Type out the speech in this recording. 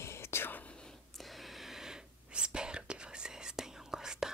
Vídeo. Espero que vocês tenham gostado.